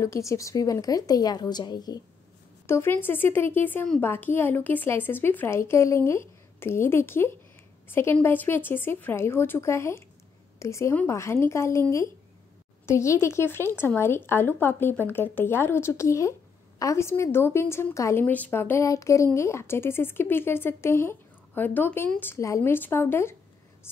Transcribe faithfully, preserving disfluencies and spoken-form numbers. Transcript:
आलू की चिप्स भी बनकर तैयार हो जाएगी। तो फ्रेंड्स, इसी तरीके से हम बाकी आलू की स्लाइसेस भी फ्राई कर लेंगे। तो ये देखिए, सेकेंड बैच भी अच्छे से फ्राई हो चुका है। तो इसे हम बाहर निकाल लेंगे। तो ये देखिए फ्रेंड्स, हमारी आलू पापड़ी बनकर तैयार हो चुकी है। अब इसमें दो पिंच हम काली मिर्च पाउडर ऐड करेंगे, आप चाहते इसे स्किप भी कर सकते हैं, और दो पिंच लाल मिर्च पाउडर।